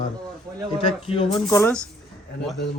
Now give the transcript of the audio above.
এটা কি women college?